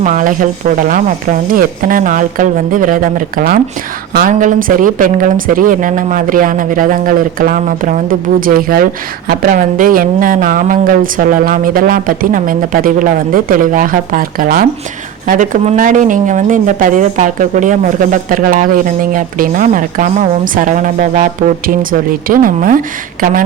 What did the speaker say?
மாலைகள் போடலாம், அப்புறம் வந்து எத்தனை நாட்கள் வந்து விரதம் இருக்கலாம், ஆண்களும் சரி பெண்களும் சரி என்னென்ன மாதிரியான விரதங்கள் இருக்கலாம், அப்புறம் வந்து பூஜைகள், அப்புறம் வந்து என்ன நாமங்கள் சொல்லலாம், இதெல்லாம் பற்றி நம்ம இந்த பதிவில் வந்து தெளிவாக பார்க்கலாம். அதுக்கு முன்னாடி நீங்கள் வந்து இந்த பதிவை பார்க்கக்கூடிய முருக பக்தர்களாக இருந்தீங்க அப்படின்னா மறக்காமல் ஓம் சரவணபவா போற்றின்னு சொல்லிட்டு நம்ம கமெண்ட்.